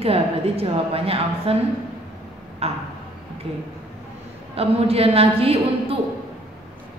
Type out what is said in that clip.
Berarti jawabannya option A. Oke. Kemudian lagi untuk